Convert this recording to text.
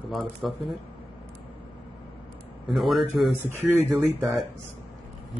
A lot of stuff in it. In order to securely delete that,